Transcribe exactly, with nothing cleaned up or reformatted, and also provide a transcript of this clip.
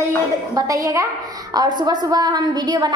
बताइएगा। और सुबह सुबह हम वीडियो बना।